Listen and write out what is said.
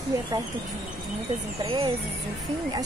Aqui é perto de muitas empresas, enfim, a